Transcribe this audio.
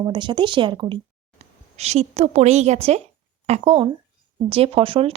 তোমাদের সাথেই শেয়ার করি। শীত তো পড়েই গেছে, এখন যে ফসলটা।